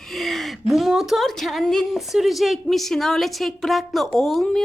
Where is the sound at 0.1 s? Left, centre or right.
Centre.